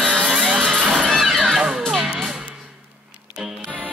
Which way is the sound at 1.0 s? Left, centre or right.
Centre.